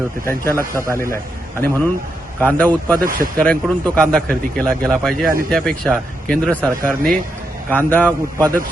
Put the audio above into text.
होते, त्यांच्या लक्षात आलेलं आहे. आणि म्हणून कांदा उत्पादक शेतकऱ्यांकडून तो कांदा खरेदी केला गेला पाहिजे आणि त्यापेक्षा केंद्र सरकारने कांदा उत्पादक.